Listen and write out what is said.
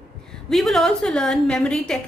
We will also learn memory techniques.